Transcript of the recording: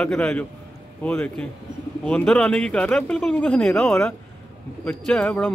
लग रहा है जो, वो देखें वो अंदर आने की कर रहा है बिल्कुल, क्योंकि अंधेरा हो रहा है, बच्चा है बड़ा।